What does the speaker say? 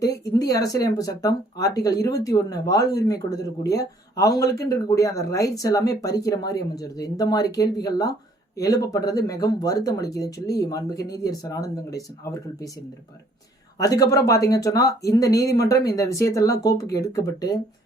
இந்திய அரசியலமைப்பு சட்டம் ஆர்டிகல் 21 வாழ்வுரிமை கொடுத்திருக்கக்கூடிய அவங்களுக்குன்னு இருக்கக்கூடிய அந்த ரைட்ஸ் எல்லாமே பறிக்கிற மாதிரி அமைஞ்சிருது. இந்த மாதிரி கேள்விகள்லாம் எழுப்பப்படுறது மிகவும் வருத்தம் அளிக்குதுன்னு சொல்லி மாண்புமிகு நீதியரசர் ஆனந்த் வெங்கடேசன் அவர்கள் பேசியிருந்திருப்பார். அதுக்கப்புறம் பார்த்தீங்கன்னு சொன்னால் இந்த நீதிமன்றம் இந்த விஷயத்தெல்லாம் கோப்புக்கு எடுக்கப்பட்டு